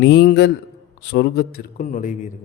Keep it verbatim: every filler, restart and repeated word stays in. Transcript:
நீங்கள் சொர்க்கத்திற்குள் நுழைவீர்கள்.